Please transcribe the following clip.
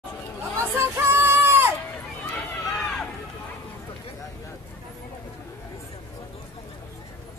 ¡Vamos, Ángel!